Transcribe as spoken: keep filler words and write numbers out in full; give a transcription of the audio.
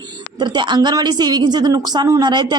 तर त्या अंगणवाडी सेविकेचं नुकसान होणार आहे.